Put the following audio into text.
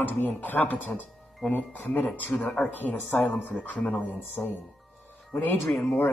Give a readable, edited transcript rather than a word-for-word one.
To be incompetent and committed to the Arkhane Asylum for the Criminally Insane. When Adrian Moore